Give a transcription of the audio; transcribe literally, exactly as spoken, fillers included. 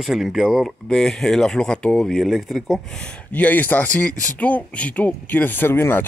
Es el limpiador de el afloja todo dieléctrico. Y ahí está. Si, si tú, si tú quieres hacer bien la